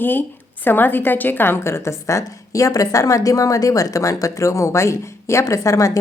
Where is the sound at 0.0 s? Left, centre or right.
Left.